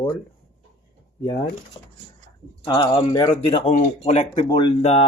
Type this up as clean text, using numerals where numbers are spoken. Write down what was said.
Yan. Meron din akong collectible na